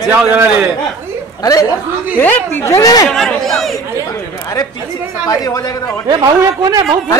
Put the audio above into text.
जाओ जरा रे। अरे ए पीछे रे। अरे पीछे सफाई हो जाएगा तो। ए भाऊ, ये कौन है भाऊ?